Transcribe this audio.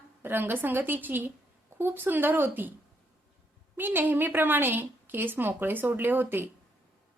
रंगसंगतीची खूप सुंदर होती. मी नेहमीप्रमाणे केस मोकळे सोडले होते.